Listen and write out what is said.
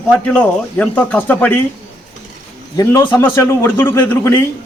పార్టీలో ఎంతో కష్టపడి ఎన్నో సమస్యలు ఒడిదుడుకులు ఎదుర్కొని.